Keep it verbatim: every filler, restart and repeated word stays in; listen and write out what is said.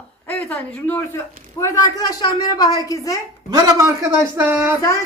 Evet anneciğim, doğru söylüyorsun. Bu arada arkadaşlar merhaba herkese. Merhaba arkadaşlar. Sen